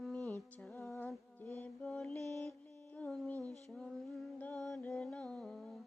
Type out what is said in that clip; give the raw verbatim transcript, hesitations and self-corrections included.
আমি চাঁদকে বলি তুমি সুন্দর নও।